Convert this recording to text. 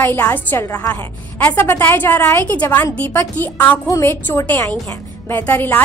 इलाज चल रहा है। ऐसा बताया जा रहा है कि जवान दीपक की आंखों में चोटें आई हैं। बेहतर इलाज।